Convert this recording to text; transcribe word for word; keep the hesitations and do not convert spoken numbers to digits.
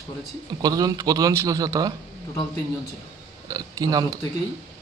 করেছি। কতজন কতজন ছিল স্যার তারা? টোটাল তিনজন ছিল। কি নাম? প্রত্যেকেই।